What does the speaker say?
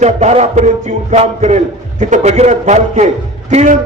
दारापर्यंत येऊन काम करेल तिथं भगीरथ भालके तीळ.